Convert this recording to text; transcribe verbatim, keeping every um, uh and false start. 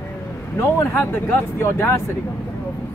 No one had the guts, the audacity.